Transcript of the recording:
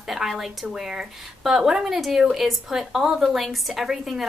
That I like to wear. But what I'm going to do is put all the links to everything that